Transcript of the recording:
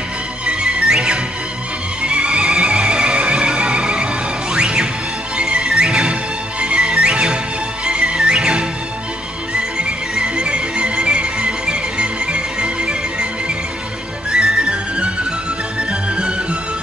(no speech)